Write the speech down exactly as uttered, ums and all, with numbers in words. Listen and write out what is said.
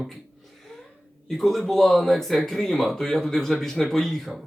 Роки. І коли була анексія Крима, то я туди вже більш не поїхав.